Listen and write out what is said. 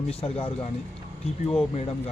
Commissioner గారు కానీ, TPO madam.